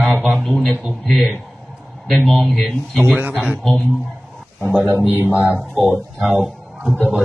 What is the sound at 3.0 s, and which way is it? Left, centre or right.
Speech, right.